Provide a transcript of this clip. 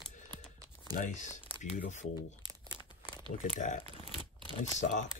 Nice, beautiful. Look at that. Nice sock.